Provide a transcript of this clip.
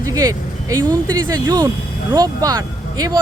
আজকে এই 29শে জুন রোববার।